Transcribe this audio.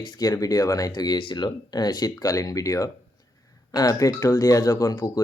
রিস্কের video বানাইতে গিয়েছিল, শীতকালীন ভিডিও। পেট্রোল দিয়া যখন পুকুর।